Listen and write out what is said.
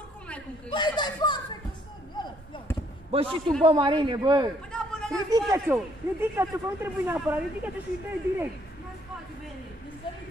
Oricum n-ai cum că Băi, dai forfeit, că stai, ia. Bă, și tu, bă, Marine, bă! Păi da, bă, dar Ridică-ți-o, ridică-ți-o, că nu trebuie neapărat, ridică-te și dă direct. N-ai spate, bere.